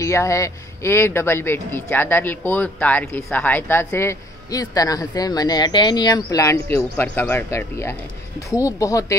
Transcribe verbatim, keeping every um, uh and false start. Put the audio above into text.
लिया है। एक डबल बेड की चादर को तार की सहायता से इस तरह से मैंने एडेनियम प्लांट के ऊपर कवर कर दिया है। धूप बहुत।